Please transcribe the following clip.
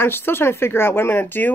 I'm still trying to figure out what I'm going to do.